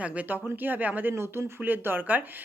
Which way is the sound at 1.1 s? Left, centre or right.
Right.